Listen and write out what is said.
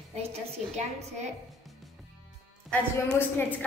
Weil ich das hier Ganze... Also wir mussten jetzt